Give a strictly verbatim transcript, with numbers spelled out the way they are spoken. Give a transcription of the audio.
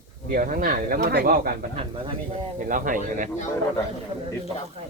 เดี๋ยวทั้งหน้านี่แล้วมันจะเว้ากันปัญหามาทางนี้เห็นเราให้อยู่นะ ติดต่อ